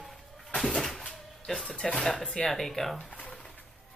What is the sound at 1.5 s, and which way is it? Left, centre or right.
Speech, centre.